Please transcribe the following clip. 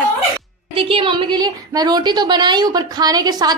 देखिए मम्मी के लिए मैं रोटी तो बनाई हूँ, पर खाने के साथ।